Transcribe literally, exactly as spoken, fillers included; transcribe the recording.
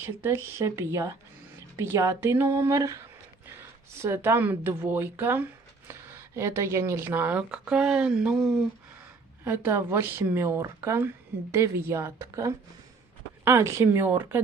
Це п'я- п'ятий номер. С- Там двойка. Это я не знаю какая, ну, это восьмерка, девятка. А, семерка.